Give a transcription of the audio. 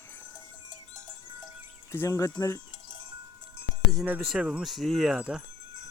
Bizim Kıtmir yine bir şey bulmuş, yiyor da.